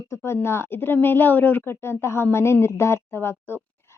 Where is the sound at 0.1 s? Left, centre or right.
Left.